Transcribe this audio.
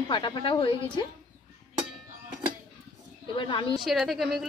ফাটা ফাটা হয়ে গেছে। এবার আমি সেরা থেকে আমি এগুলো।